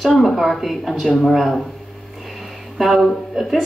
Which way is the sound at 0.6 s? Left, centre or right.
Centre.